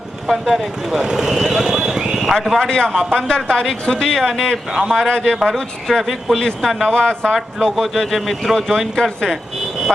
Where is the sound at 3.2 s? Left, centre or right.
Left.